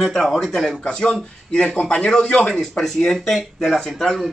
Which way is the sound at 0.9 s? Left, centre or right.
Centre.